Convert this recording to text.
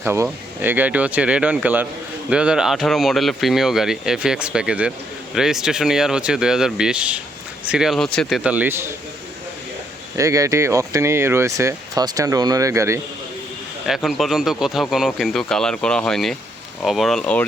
দেখাবো। এই গাড়িটি হচ্ছে red on colour, 2018 মডেলের প্রিমিও গাড়ি, এফএক্স প্যাকেজের। রেজিস্ট্রেশন ইয়ার হচ্ছে 2020, সিরিয়াল হচ্ছে 43। এই গাড়িটি অকটেনই রয়েছে, ফার্স্ট হ্যান্ড ওনারের গাড়ি। এখন পর্যন্ত কোথাও কোনো কিন্তু কালার করা হয়নি। ওভারঅল।